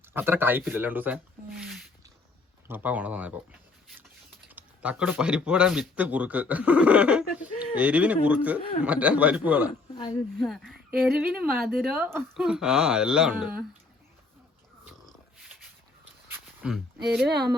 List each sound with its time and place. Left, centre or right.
0.1 s speech: centre
4.4 s speech: centre
9.6 s speech: centre
10.3 s speech: centre
15.0 s dog: centre
16.3 s a sound: centre